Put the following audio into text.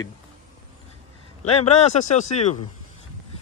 Lembrança, seu Silvio.